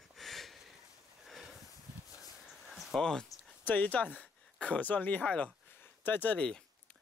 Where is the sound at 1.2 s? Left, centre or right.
Centre.